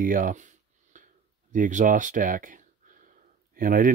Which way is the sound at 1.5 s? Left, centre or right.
Right.